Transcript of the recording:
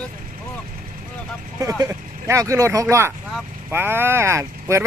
โอ้ครับ ยาวคือรถหกล้อ ครับ ป้าดเปิด